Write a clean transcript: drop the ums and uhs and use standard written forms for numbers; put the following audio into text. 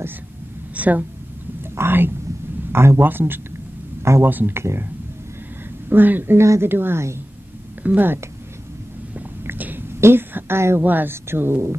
So? I wasn't clear. Well, neither do I. But if I was to